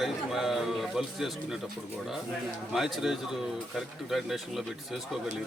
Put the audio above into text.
రైతు బల్క్ చేసుకునేటప్పుడు కూడా మాయిశ్చరైజర్ కరెక్ట్ కండిషన్లో పెట్టి చేసుకోగలిగితే.